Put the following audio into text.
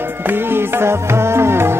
دی سفر.